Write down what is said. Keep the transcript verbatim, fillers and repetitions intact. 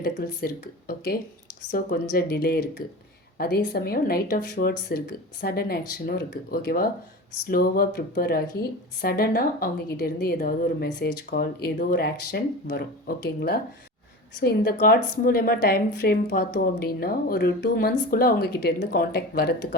Pentacles இருக்குது. Okay, so கொஞ்சம் delay இருக்குது. அதே சமயம் night of swords இருக்குது, சடன் ஆக்ஷனும் இருக்குது. ஓகேவா? ஸ்லோவாக ப்ரிப்பேர் ஆகி சடனாக அவங்கக்கிட்டேருந்து ஏதாவது ஒரு மெசேஜ், கால், ஏதோ ஒரு ஆக்ஷன் வரும். ஓகேங்களா? ஸோ இந்த கார்ட்ஸ் மூலயமா டைம் ஃப்ரேம் பார்த்தோம் அப்படின்னா ஒரு டூ மந்த்ஸ்க்குள்ளே அவங்கக்கிட்டேருந்து காண்டாக்ட் வரத்துக்கு.